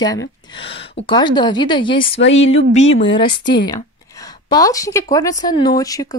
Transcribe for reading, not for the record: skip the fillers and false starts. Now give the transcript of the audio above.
У каждого вида есть свои любимые растения. Палочники кормятся ночью,